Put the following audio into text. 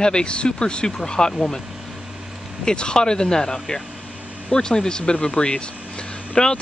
Have a super, super hot woman. It's hotter than that out here. Fortunately, there's a bit of a breeze. But I'm out.